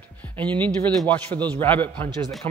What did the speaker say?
And you need to really watch for those rabbit punches that come